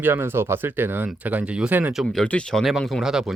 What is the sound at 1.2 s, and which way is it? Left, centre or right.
Speech, right.